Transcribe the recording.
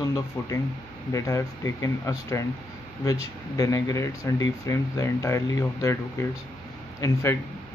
On the footing that I have taken a stand which denigrates and defames the entirety of the advocates. In fact,